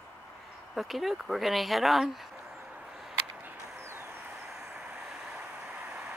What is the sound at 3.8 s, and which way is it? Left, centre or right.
Vehicle, right.